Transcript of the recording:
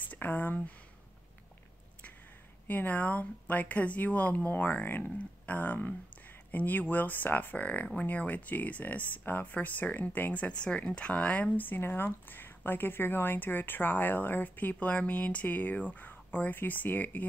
You know, like, because you will mourn, and you will suffer when you're with Jesus for certain things at certain times, you know, like if you're going through a trial or if people are mean to you, or if you see, you